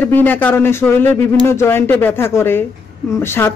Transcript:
বিনা কারণে শরীরের বিভিন্ন জয়েন্টে ব্যথা করে, স্বাদ।